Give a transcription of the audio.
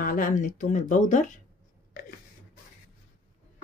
معلقه من الثوم البودر.